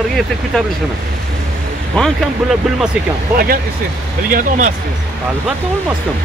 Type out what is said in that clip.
Erta ko'tarilishini. Bank ham bilmas ekan. Xo'p. Agar siz bilganda olmasdingiz. Albatta olmasdim.